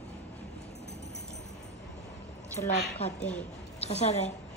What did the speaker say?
चलो, अब खाते हैं. कसा आहे?